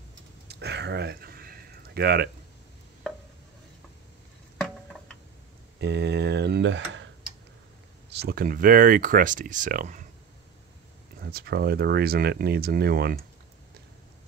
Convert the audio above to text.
All right, I got it. And it's looking very crusty, so that's probably the reason it needs a new one.